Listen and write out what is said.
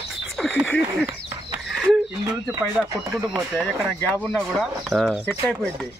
కింద నుంచి పైదా కొట్టుకుంటూ పోతే ఎక్కడ గ్యాప్ ఉన్నా కూడా సెట్ అయిపోయింది.